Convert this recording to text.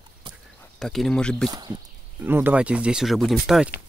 Так, или может быть... Ну, давайте здесь уже будем ставить.